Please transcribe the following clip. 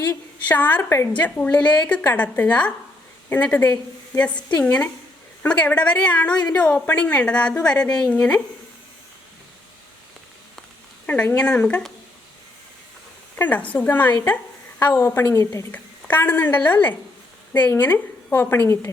ഈ sharp edge ഉള്ളിലേക്ക് കടത്തുക. എന്നിട്ട് ദേ ജസ്റ്റ് ഇങ്ങനെ നമുക്ക് എവിടെ വരെയാണോ ഇതിന്റെ ഓപ്പണിങ് വേണ്ടത് അതുവരെ ദേ ഇങ്ങനെ കണ്ടോ, ഇങ്ങനെ നമുക്ക് കണ്ടോ സുഖമായിട്ട് ആ ഓപ്പണിങ് ഇട്ടെടുക്കാം. കാണുന്നുണ്ടല്ലോ അല്ലേ? ദേ ഇങ്ങനെ ഓപ്പണിങ് ഇട്ടെടുക്കാം.